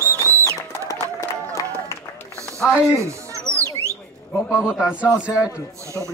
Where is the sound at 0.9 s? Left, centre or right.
Left.